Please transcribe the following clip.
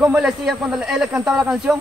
¿Cómo le hacía cuando él le cantaba la canción?